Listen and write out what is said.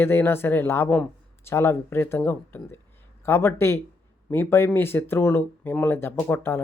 ఏదైనా సరే లాభం చాలా విపరీతంగా ఉంటుంది. కాబట్టి మీపై మీ శత్రువులు మిమ్మల్ని దెబ్బ కొట్టాలి.